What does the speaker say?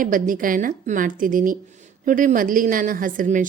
ಬದ್ನಿಕಾಯಿನ ಮಾಡ್ತಿದ್ದೀನಿ. ನೋಡ್ರಿ, ಮೊದಲಿಗೆ ನಾನು ಹಸಿರು.